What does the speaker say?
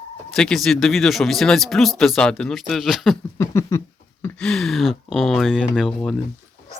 Це якесь до відео, що 18+ писати, ну ж це ж. Ой, я не годен.